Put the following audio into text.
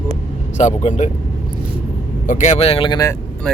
സാബുക്കുണ്ട്. Okay, അപ്പോൾ ഞങ്ങളിങ്ങനെ.